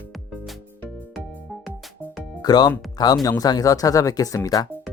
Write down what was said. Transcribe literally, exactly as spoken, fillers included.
그럼 다음 영상에서 찾아뵙겠습니다.